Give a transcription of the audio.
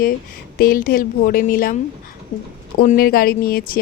তেল ঠেল ভরে নিলাম, অন্যের গাড়ি নিয়েছি।